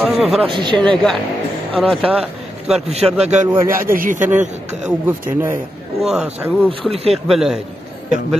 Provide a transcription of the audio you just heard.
ما فراسيش أنا كاع، راه تبارك في الشرطة قالوا لي عاد جيت أنا وقفت هنايا. وصاحبي وشكون اللي كيقبلها هذه؟ يقبل.